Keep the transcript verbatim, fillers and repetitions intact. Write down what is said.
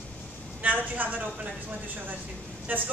Now that you have that open, I just wanted to show that to you. Let's go.